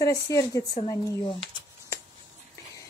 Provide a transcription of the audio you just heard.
Рассердится на нее.